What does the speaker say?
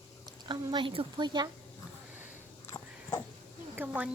엄마 이거 뭐야? 이거.